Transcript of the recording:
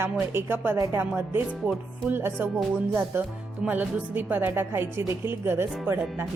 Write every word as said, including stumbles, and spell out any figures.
त्यामुळे एका पराठ्यामध्येच पोट फुल असं होऊन जातं, तुम्हाला दुसरी पराठा खायची देखील गरज पडत नाही.